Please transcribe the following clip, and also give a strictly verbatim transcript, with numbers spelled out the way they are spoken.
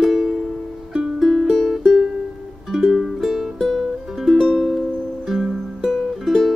(no speech)